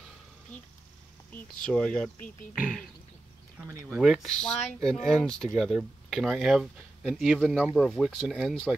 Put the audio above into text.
Beep, beep, So I got beep, beep, beep, beep, beep. How many wicks? Wicks and ends together. Can I have an even number of wicks and ends like